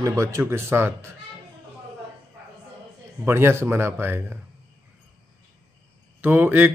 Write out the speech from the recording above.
अपने बच्चों के साथ बढ़िया से मना पाएगा। तो एक।